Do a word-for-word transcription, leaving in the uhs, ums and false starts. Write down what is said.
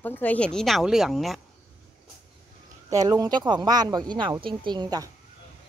เพิ่งเคยเห็นอีเหนาเหลืองเนี่ย แต่ลุงเจ้าของบ้านบอกอีเหนาจริงๆจ้ะ